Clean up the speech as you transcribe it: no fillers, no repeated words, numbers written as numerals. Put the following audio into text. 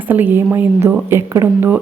అసలు ఏమైందో, ఎక్కడుందో,